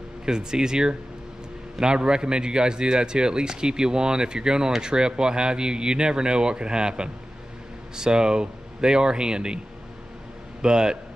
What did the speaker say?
because it's easier. And I would recommend you guys do that too. At least keep you one if you're going on a trip, what have you. You never know what could happen. So they are handy. But